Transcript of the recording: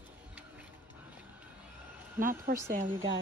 Not for sale, you guys.